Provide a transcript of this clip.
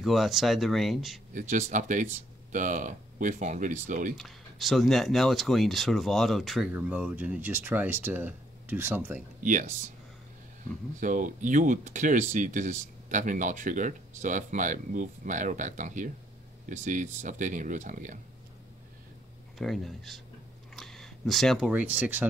Go outside the range. It just updates the waveform really slowly. So now it's going into sort of auto trigger mode, and it just tries to do something. Yes. Mm-hmm. So you would clearly see this is definitely not triggered. So if I move my arrow back down here, you see it's updating in real time again. Very nice. And the sample rate 600.